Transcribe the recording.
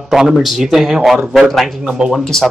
Tournaments जीते हैं और world ranking number 1 के साथ।